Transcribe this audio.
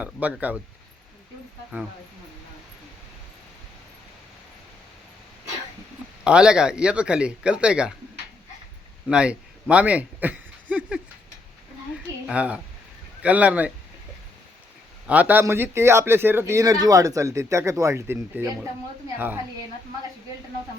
बघा काय होत. हां. आल्या का? येतात खाली, कळतंय का नाही मामे? हां, कळणार नाही आता. म्हणजे ते आपल्या शरीरात एनर्जी वाढत चालते, ताकद वाढली त्यांनी त्याच्यामुळे. बेल्टामुळे तुम्ही आता खाली येणार. मगाशी बेल्ट नव्हता.